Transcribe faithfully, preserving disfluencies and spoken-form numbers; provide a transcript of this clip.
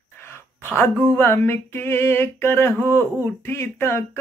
फगुआ में के करहो उठी तक।